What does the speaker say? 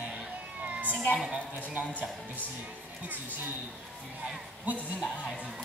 他们刚讲的，就是不只是女孩，不只是男孩子。